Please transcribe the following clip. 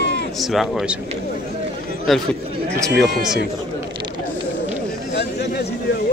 27، 1350 درهم.